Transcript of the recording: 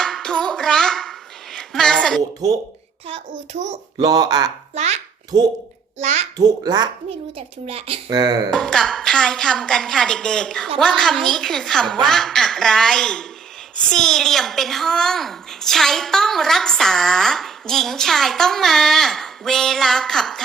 ธุระ มาส ทออุทุ ทออุทุ รออะ ละ ทุ ละ ทุละ ไม่รู้จักทุละ เออ กับทายคำกันค่ะเด็กๆ ว่าคำนี้คือคำว่าอะไร สี่เหลี่ยมเป็นห้อง ใช้ต้องรักษา หญิงชายต้องมา เวลาขับ